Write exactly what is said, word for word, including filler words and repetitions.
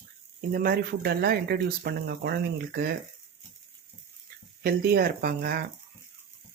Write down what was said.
இந்த மாதிரி ஃபுட்டெல்லாம் இன்ட்ரடியூஸ் பண்ணுங்கள் குழந்தைங்களுக்கு, ஹெல்த்தியாக இருப்பாங்க.